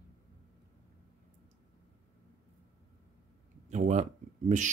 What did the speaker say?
هو مش.